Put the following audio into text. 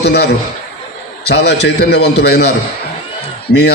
చాలా చైతన్యవంతులైనారు. మీ.